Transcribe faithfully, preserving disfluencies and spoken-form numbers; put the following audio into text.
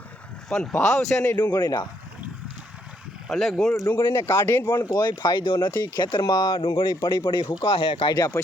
પણ ભાવ છે નહીં ડુંગળીના, એટલે ડુંગળીને કાઢીને પણ કોઈ ફાયદો નથી. ખેતરમાં ડુંગળી પડી પડી હુકાશે કાઢ્યા પછી.